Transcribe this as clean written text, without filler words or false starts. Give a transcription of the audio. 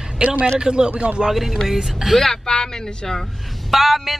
It don't matter because look, we gonna vlog it anyways. We got 5 minutes, y'all. 5 minutes.